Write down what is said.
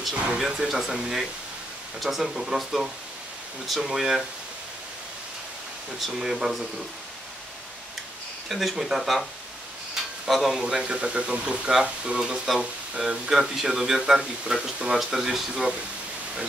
Wytrzymuje więcej, czasem mniej, a czasem po prostu wytrzymuje bardzo krótko. Kiedyś mój tata, wpadła mu w rękę taka kątówka, którą dostał w gratisie do wiertarki, która kosztowała 40 zł.